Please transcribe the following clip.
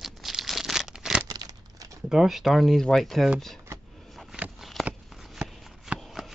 Gosh darn these white codes.